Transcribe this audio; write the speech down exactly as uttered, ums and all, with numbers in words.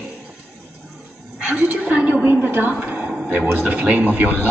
How did you find your way in the dark? There was the flame of your love.